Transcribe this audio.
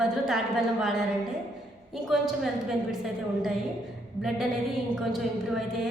బదులు తాటి బెల్లం వాడారంటే ఇంకొంచెం హెల్త్ బెనిఫిట్స్ అయితే ఉంటాయి. బ్లడ్ అనేది ఇంకొంచెం ఇంప్రూవ్ అయితే.